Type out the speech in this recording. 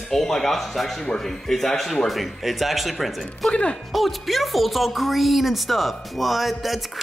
Oh my gosh, it's actually working. It's actually working. It's actually printing. Look at that. Oh, it's beautiful. It's all green and stuff. What? That's